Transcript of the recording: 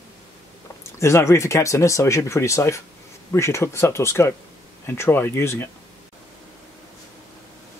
There's no reefer caps in this, so it should be pretty safe. We should hook this up to a scope and try using it.